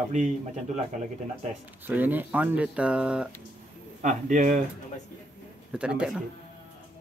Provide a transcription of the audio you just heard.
Roughly macam tu lah kalau kita nak test. So yang ni on dia tak Ah, dia dia tak detect lah. Sikit.